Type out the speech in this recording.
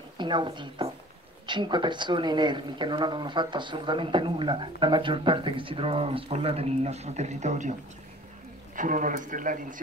Inaudito. 5 persone inermi che non avevano fatto assolutamente nulla, la maggior parte che si trovavano sfollate nel nostro territorio, furono rastrellati insieme.